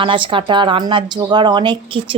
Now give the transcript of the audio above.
আনাজ কাটা, রান্নার জোগাড়, অনেক কিছু।